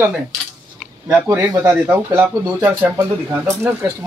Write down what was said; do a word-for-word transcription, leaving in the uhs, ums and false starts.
मैं मैं आपको रेट बता देता हूँ, पहले आपको दो चार सैंपल तो दिखाता हूँ अपने कस्टमर।